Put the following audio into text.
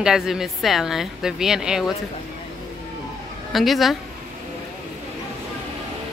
Ngazimisele the V&A water. Angiza?